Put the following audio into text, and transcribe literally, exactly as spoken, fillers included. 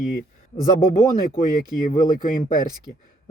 Забобони, які великоімперські.